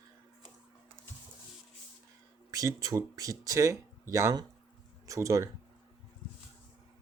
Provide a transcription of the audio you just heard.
빛의 양 조절.